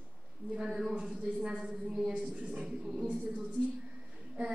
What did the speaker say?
Nie będę może tutaj z nazwy wymieniać tych wszystkich instytucji.